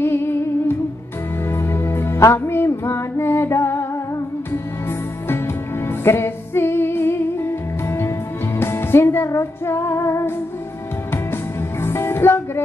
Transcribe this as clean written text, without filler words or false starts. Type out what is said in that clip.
A mi manera, crecí sin derrochar, logré.